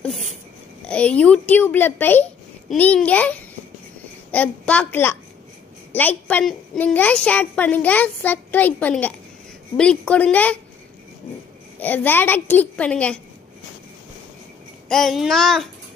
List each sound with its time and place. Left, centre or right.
0.8 s a woman's voice: centre
11.8 s a woman's voice: centre
14.9 s a woman's voice: centre